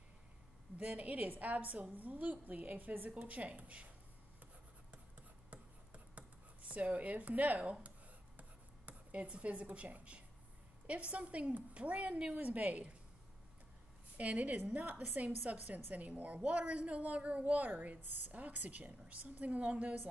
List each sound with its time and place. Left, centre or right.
0.7 s a woman's voice: right
6.1 s a sound: right
10.9 s a woman's voice: right
14.1 s a woman's voice: right